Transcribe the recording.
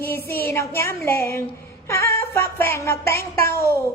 ตี 4 นอกยามแลง หาฟักแฟงนอกแตงเต้า